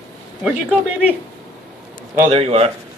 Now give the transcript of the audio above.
Where'd you go, baby? Oh, there you are.